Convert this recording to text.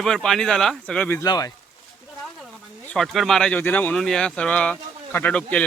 बर पाणी झाला, सगळं भिजला आहे. शॉर्टकट मारायची होती ना, म्हणून या सर्व खटाटोप केलेला.